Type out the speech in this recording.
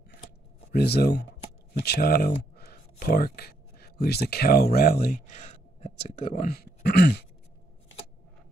Rizzo, Machado, Park. Here's the Cal Raleigh. That's a good one.